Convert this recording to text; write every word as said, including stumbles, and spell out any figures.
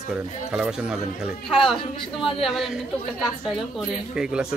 করেন? থালা বাসন মাজেন খালি? থালা বাসন কি শুধু মাঝে, আবার এমনি টুকটাক কাজ পাইলেও করে। এইগুলো।